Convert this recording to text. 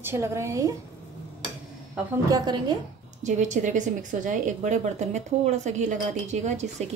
अच्छे लग रहे हैं ये। अब हम क्या करेंगे, जब ये अच्छे तरीके से मिक्स हो जाए, एक बड़े बर्तन में थोड़ा सा घी लगा दीजिएगा, जिससे कि।